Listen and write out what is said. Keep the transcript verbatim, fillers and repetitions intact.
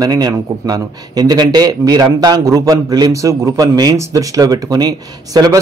నేను అనుకుంటున్నాను. ఎందుకంటే మీరంతా group one prelims, group one mains దృష్టిలో పెట్టుకుని సిలబస్.